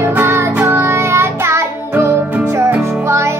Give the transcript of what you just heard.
My joy, I got no church choir.